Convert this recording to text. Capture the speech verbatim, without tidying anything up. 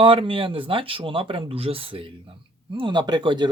Армія не значить, що вона прям дуже сильна. Ну, на прикладі.